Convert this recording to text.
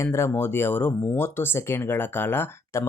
ನರೇಂದ್ರ ಮೋದಿ ಅವರು 30 ಸೆಕೆಂಡ್ಗಳ ಕಾಲ ತಮ್ಮ.